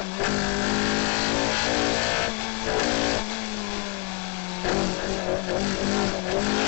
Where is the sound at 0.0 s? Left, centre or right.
Left.